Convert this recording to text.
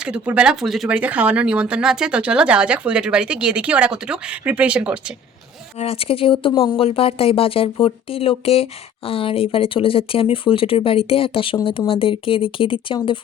আজকে দুপুরবেলা ফুলজেঠুর বাড়িতে খাওয়ানোর নিমন্ত্রণ আছে, তো চলো যাওয়া যাক ফুলজেঠুর বাড়িতে, গিয়ে দেখি ওরা কতটুকু প্রিপারেশন করছে। আর আজকে যেহেতু মঙ্গলবার তাই বাজার ভর্তি লোকে। আর এবারে চলে যাচ্ছি আমি ফুলজেঠুর বাড়িতে, আর তার সঙ্গে তোমাদেরকে দেখিয়ে দিচ্ছি আমাদের।